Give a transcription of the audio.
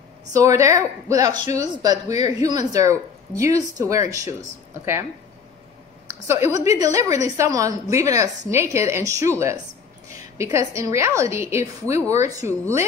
So we're there without shoes, but we're humans that are used to wearing shoes, okay? So it would be deliberately someone leaving us naked and shoeless. Because in reality, if we were to live